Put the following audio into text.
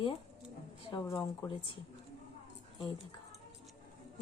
সব রং করেছি, এই দেখো।